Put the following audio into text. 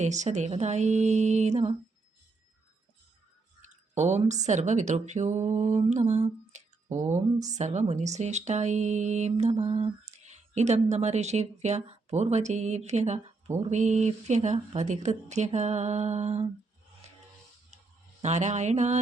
ദേശദേവതായേ നമ. ഓം സർവപിതൃഭ്യോ നമ. ഓം സർവമുനിശ്രേഷ്ഠായേ നമ. ഇദം നമ ഋഷിഭ്യ പൂർവജേഭ്യഃ പൂർവേഭ്യഃ പതികൃത്ഭ്യഃ. നാരായണ.